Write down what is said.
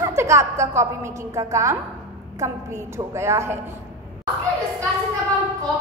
यहाँ तक आपका कॉपी मेकिंग का काम कंप्लीट हो गया है। After discussing about